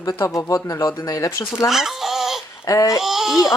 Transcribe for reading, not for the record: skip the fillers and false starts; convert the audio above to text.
Bytowo wodne lody najlepsze są dla nas. I